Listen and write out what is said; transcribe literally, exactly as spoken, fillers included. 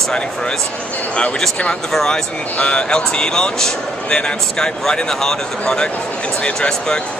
Exciting for us. Uh, we just came out of the Verizon uh, L T E launch. They announced Skype right in the heart of the product, into the address book.